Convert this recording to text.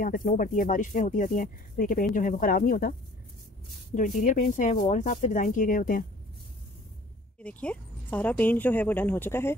यहाँ पे स्नो पड़ती है, बारिशें होती रहती हैं, तो ये पेंट जो है वो ख़राब नहीं होता। जो इंटीरियर पेंट्स हैं वो और हिसाब से डिज़ाइन किए गए होते हैं। ये देखिए सारा पेंट जो है वो डन हो चुका है।